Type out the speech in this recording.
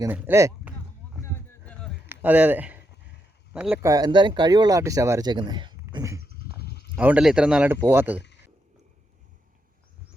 അല്ലേ? അതെ അതെ, നല്ല എന്തായാലും കഴിവുള്ള ആർട്ടിസ്റ്റാണ് വരച്ചേക്കുന്നത്. അതുകൊണ്ടല്ലേ ഇത്ര നാളായിട്ട് പോവാത്തത്.